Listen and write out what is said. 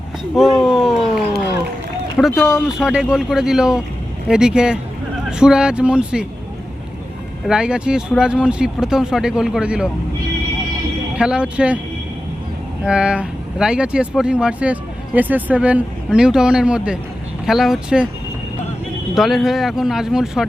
ও, প্রথম শটে গোল করে দিল এদিকে সুরাজ মুন্সি। রায়গাছি সুরাজ মুন্সি প্রথম শটে গোল করে দিল। খেলা হচ্ছে Raigachhi sporting versus SS7 new টাউনের মধ্যে খেলা হচ্ছে। দলের হয়ে এখন আজমল শট।